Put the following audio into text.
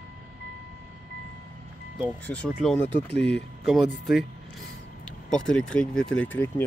Donc c'est sûr que là on a toutes les commodités. Porte électrique, vitre électrique,